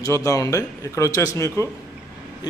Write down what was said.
చూద్దామండి. ఇక్కడ వచ్చేసి మీకు.